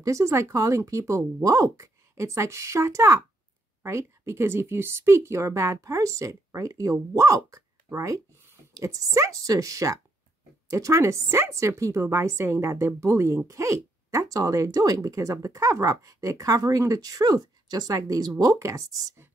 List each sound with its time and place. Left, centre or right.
0.0 s a woman's voice: right